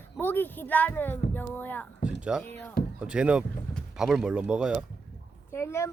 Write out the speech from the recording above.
목이 길다는 영어야. 진짜? 예요. 그럼 쟤는 밥을 뭘로 먹어요? 쟤는.